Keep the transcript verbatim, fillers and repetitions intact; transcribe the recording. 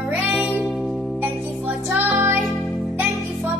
Rain. Thank you for joy. Thank you for.